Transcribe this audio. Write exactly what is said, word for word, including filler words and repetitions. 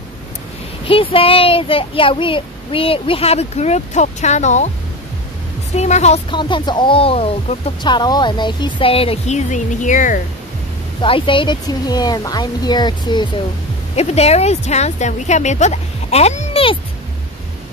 He says, yeah, we we we have a group talk channel. Streamer House contents all group talk channel, and then he said he's in here. So I said it to him, I'm here too. So if there is chance, then we can meet. But at least.